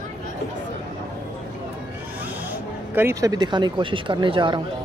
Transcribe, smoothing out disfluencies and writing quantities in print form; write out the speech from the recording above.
करीब से भी दिखाने की कोशिश करने जा रहा हूँ।